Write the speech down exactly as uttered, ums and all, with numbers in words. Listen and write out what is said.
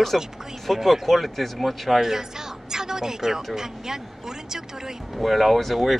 Also, football quality is much higher compared to. Well, I was away.